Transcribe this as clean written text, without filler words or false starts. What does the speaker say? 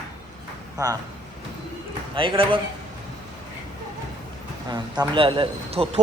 हा हा, इकडे बघ. हा, थांबलं.